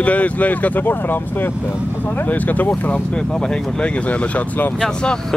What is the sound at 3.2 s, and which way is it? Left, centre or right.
Speech, centre.